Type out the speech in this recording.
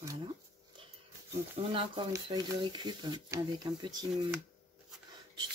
Voilà. Donc on a encore une feuille de récup avec un petit